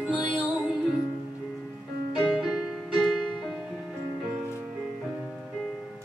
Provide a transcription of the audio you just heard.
My own.